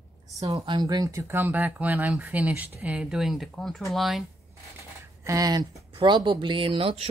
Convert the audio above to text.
So I'm going to come back when I'm finished doing the contour line, and probably not sure.